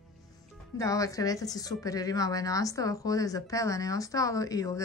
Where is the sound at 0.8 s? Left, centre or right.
Centre.